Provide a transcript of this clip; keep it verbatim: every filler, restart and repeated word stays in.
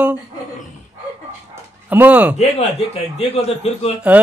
अम्मू। देखो देख देखो तो फिर को।